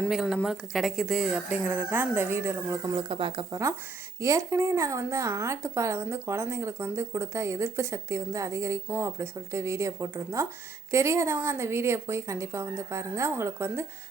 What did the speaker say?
நன்மைகள் நம்மளுக்கு கிடைக்குது அப்படிங்கிறத தான் இந்த வீடியோவில் முழுக்க முழுக்க பார்க்க போகிறோம். ஏற்கனவே நாங்கள் வந்து ஆட்டுப்பாலை வந்து குழந்தைங்களுக்கு வந்து கொடுத்தா எதிர்ப்பு சக்தி வந்து அதிகரிக்கும் அப்படி சொல்லிட்டு வீடியோ போட்டிருந்தோம். தெரியாதவங்க அந்த வீடியோ போய் கண்டிப்பாக வந்து பாருங்கள். உங்களுக்கு வந்து